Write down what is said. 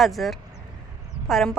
गाजर. पारंपरिक.